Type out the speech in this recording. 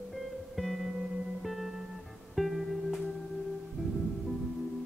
(no speech)